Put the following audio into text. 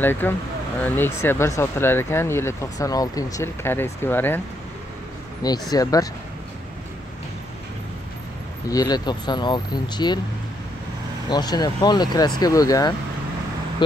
Alaykum. Nexia 1 sotilar ekan, yili 96-yil, корейский variant. Nexia 1, yili 96-yil. Mashina полный краска bo'lgan.